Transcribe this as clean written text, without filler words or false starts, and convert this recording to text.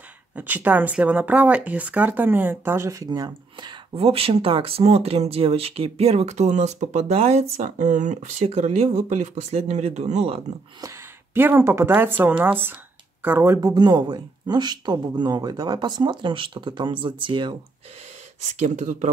Читаем слева направо, и с картами та же фигня. В общем так, смотрим, девочки. Первый, кто у нас попадается, все короли выпали в последнем ряду. Ну ладно. Первым попадается у нас король бубновый. Ну что, бубновый, давай посмотрим, что ты там затеял. С кем ты тут